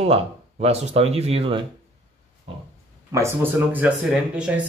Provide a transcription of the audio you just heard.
Celular. Vai assustar o indivíduo, né? Ó. Mas se você não quiser a sirene, deixa.